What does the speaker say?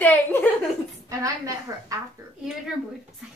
And I met her after. Even her boyfriend's like,